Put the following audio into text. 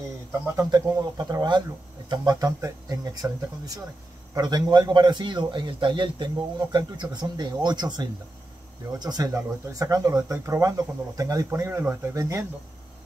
Están bastante cómodos para trabajarlo, están bastante en excelentes condiciones. Pero tengo algo parecido en el taller, tengo unos cartuchos que son de 8 celdas. De 8 celdas, los estoy sacando, los estoy probando, cuando los tenga disponibles los estoy vendiendo.